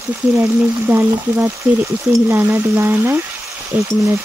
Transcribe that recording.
सूखी रेड मिर्च डालने के बाद फिर उसे हिलाना डुलाना 1 मिनट।